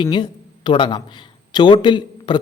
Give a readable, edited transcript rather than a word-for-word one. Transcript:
തുടങ്ങാം. ചോട്ടിൽ.